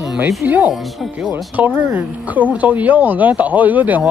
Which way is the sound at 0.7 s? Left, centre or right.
Centre.